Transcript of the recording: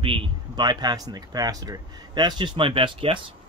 Be bypassing the capacitor. That's just my best guess.